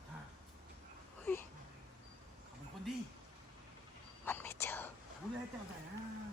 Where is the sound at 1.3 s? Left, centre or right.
Centre.